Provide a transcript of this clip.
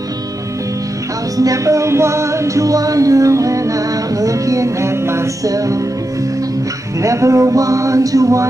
I was never one to wonder when I'm looking at myself. Never one to wonder.